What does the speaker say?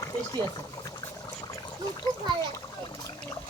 Tasty আছে। খুব ভালো লাগছে।